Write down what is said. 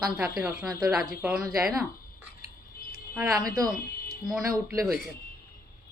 থাকে, সবসময় তো রাজি করানো যায় না। আর আমি তো মনে উঠলে হয়েছে।